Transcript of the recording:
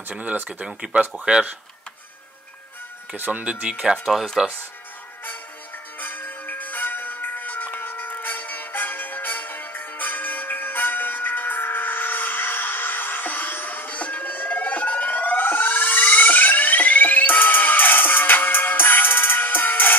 Canciones de las que tengo aquí para escoger, que son de Decaf todas estas.